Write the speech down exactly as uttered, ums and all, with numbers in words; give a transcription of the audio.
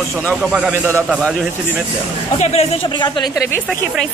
Constitucional, que é o pagamento da data base e o recebimento dela. Ok, presidente, obrigado pela entrevista aqui para.